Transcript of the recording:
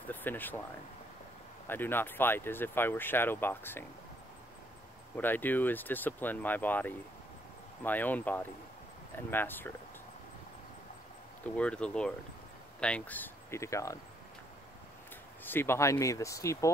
The finish line. I do not fight as if I were shadowboxing. What I do is discipline my body, my own body, and master it. The word of the Lord. Thanks be to God. See behind me the steeple.